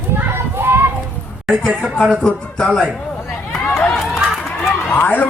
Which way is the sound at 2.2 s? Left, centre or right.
Centre.